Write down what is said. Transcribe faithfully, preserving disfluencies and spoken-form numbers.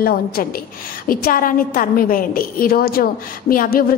ఉంచండి. విచారాన్ని తరిమివేయండి. ఈరోజు మీ అభివృద్ధి.